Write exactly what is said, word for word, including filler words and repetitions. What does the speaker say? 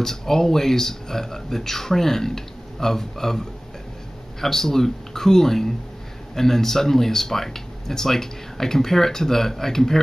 It's always uh, the trend of, of absolute cooling and then suddenly a spike. It's like I compare it to the I compare